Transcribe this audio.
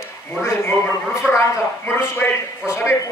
Mulufaransa, Muluswahili, khusabe.